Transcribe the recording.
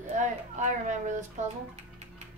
I remember this puzzle.